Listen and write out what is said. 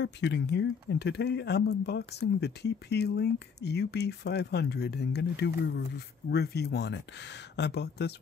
Puting here, and today I'm unboxing the TP-Link UB500 and gonna do a review on it. I bought this